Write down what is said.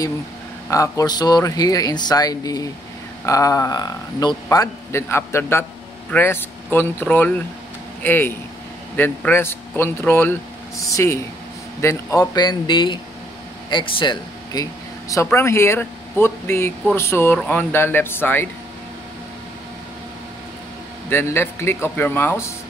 Cursor here inside the notepad. Then after that, press Ctrl A, then press Ctrl C, then open the Excel. Okay, so from here, put the cursor on the left side, then left click of your mouse.